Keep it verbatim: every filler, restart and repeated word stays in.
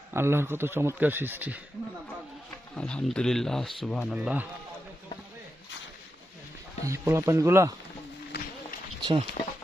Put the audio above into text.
আল্লাহর কত চমৎকার সৃষ্টি, আলহামদুলিল্লাহ, সুবহানাল্লাহ। এই পোলাপানগুলা, আচ্ছা।